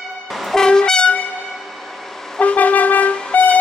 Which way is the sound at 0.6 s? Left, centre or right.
Centre.